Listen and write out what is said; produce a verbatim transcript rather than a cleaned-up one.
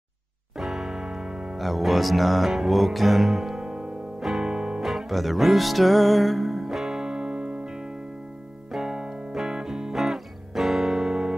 I was not woken by the rooster.